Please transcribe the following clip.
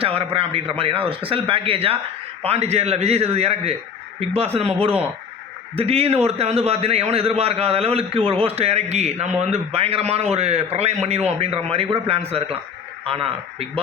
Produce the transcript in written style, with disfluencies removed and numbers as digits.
வரப்போகிறேன் அப்படின்ற மாதிரி. ஏன்னா ஒரு ஸ்பெஷல் பேக்கேஜாக பாண்டிச்சேரியில் விஜய் சேதுபதி இறக்கு, பிக் பாஸ் நம்ம போடுவோம். திடீர்னு ஒருத்தன் வந்து பார்த்தீங்கன்னா எவனும் எதிர்பார்க்காத அளவுக்கு ஒரு ஹோஸ்ட்டை இறக்கி நம்ம வந்து பயங்கரமான ஒரு பிரளயம் பண்ணிடுவோம் அப்படின்ற மாதிரி கூட பிளான்ஸில் இருக்கலாம். ஆனால் பிக் பாஸ்.